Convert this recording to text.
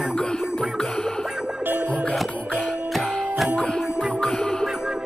Booga, booga, booga, booga, booga, booga.